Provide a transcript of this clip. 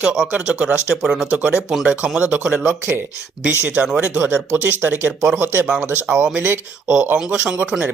অকার্যকর রাষ্ট্রে পরিণত করে পুনরায় ক্ষমতা দখলের লক্ষ্যে 20 জানুয়ারি 2025 তারিখের পর হতে বাংলাদেশ আওয়ামী লীগ ও অঙ্গ সংগঠনের।